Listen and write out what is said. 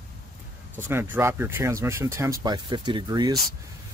So it's going to drop your transmission temps by 50 degrees.